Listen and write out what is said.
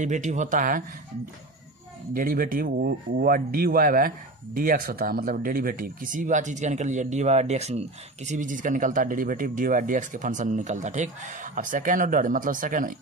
Derivative होता है, derivative वह dy by dx होता है। मतलब डेरिवेटिव किसी भी चीज़ का निकल लीजिए dy dx, किसी भी चीज़ का निकलता है derivative dy dx के फंक्शन निकलता है, ठीक। अब सेकेंड ऑर्डर मतलब सेकेंड।